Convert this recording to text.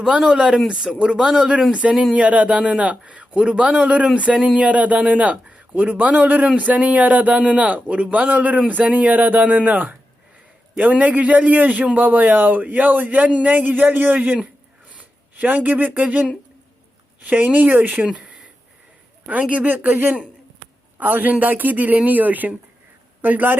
Kurban olurum, kurban olurum senin yaradanına. Kurban olurum senin yaradanına. Kurban olurum senin yaradanına. Kurban olurum senin yaradanına. Ya ne güzel yiyorsun baba ya. Ya sen ne güzel yiyorsun. Sanki bir kızın şeyini yiyorsun. Hangi bir kızın ağzındaki dilini yiyorsun. Kızları.